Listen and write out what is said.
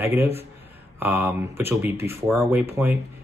Negative, which will be before our waypoint.